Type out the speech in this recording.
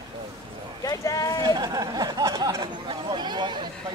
Go, Dave!